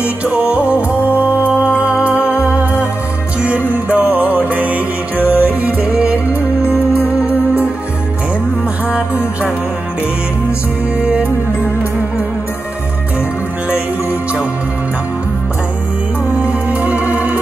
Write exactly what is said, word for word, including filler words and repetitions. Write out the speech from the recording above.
Trổ hoa, chuyến đò đầy rời đến, em hát rằng đến duyên, em lấy chồng năm ấy.